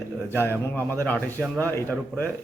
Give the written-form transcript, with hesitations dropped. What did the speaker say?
যায় এবং আমাদের আর্টিসিয়ানরা এটার উপরে।